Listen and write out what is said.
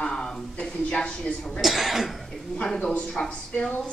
The congestion is horrific. If one of those trucks spills,